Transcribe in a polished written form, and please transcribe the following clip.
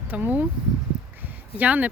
Тому я не